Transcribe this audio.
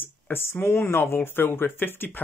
A small novel filled with 50